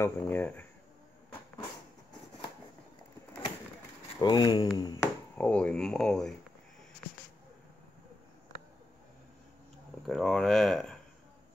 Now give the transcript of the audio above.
Open yet. Boom. Holy moly. Look at all that.